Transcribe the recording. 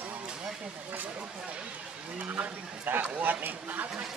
តាអួតនេះ។